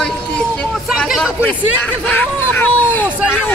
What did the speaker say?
Sabe o que eu conheci? Que falou, moça, eu.